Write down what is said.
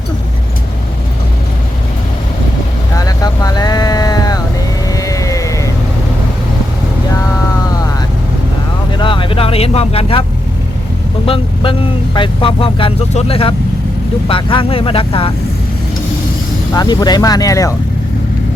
มาแล้วครับมาแล้วนี่ ยอดเอาพี่น้องให้พี่น้องได้เห็นพร้อมกันครับ เบิ้งเบิ้งเบิ้งไปพร้อมๆกันสดๆเลยครับอยู่ปากทางเลยมาดักขา ตามมีผู้ใดมาแน่แล้ว